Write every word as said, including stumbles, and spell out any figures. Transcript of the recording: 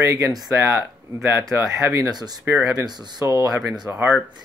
Against that, that uh, heaviness of spirit, heaviness of soul, heaviness of heart.